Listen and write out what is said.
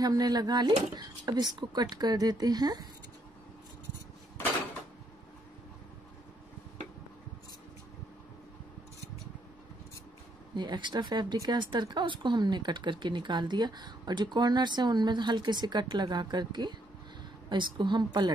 हमने लगा ली। अब इसको कट कर देते हैं। ये एक्स्ट्रा फैब्रिक है अस्तर का, उसको हमने कट करके निकाल दिया और जो कॉर्नर्स हैं उनमें हल्के से कट लगा करके इसको हम पलट।